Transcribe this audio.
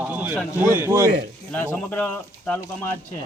નુકસાન છે. એટલે આ સમગ્ર તાલુકામાં આ જ છે.